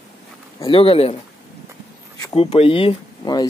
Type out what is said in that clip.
Valeu, galera. Desculpa aí, mas.